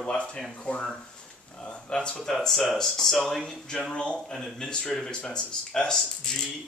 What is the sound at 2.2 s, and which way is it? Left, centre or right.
Speech, centre.